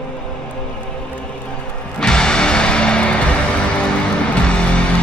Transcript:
(no speech)